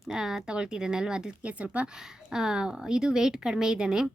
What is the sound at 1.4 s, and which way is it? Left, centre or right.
Speech, right.